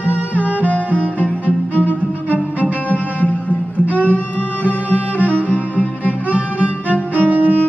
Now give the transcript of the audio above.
(no speech)